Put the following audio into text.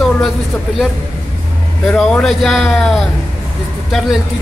Lo has visto pelear, pero ahora ya disputarle el título.